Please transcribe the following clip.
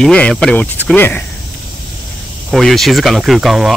いいね、やっぱり落ち着くね。こういう静かな空間は。